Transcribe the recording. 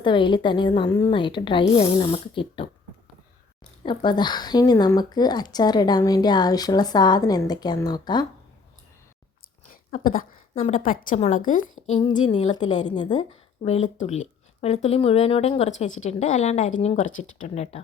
വെയിലിൽ തന്നെ ഇത് നന്നായിട്ട് ഡ്രൈ ആയി നമുക്ക് കിട്ടും. അപ്പോൾ അതാ ഇനി നമുക്ക് അച്ചാറിടാൻ വേണ്ടി ആവശ്യമുള്ള സാധനം എന്തൊക്കെയാണെന്ന് നോക്കാം. അപ്പോൾ ഇതാ നമ്മുടെ പച്ചമുളക്, ഇഞ്ചി നീളത്തിലരിഞ്ഞത്, വെളുത്തുള്ളി മുഴുവനോടെയും കുറച്ച് വെച്ചിട്ടുണ്ട്, അല്ലാണ്ട് അരിഞ്ഞും കുറച്ചിട്ടിട്ടുണ്ട് കേട്ടോ.